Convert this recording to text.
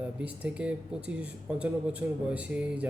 20 থেকে 25-55 বছর বয়সী।